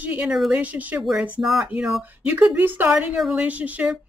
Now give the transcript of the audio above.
In a relationship where it's not, you know, you could be starting a relationship.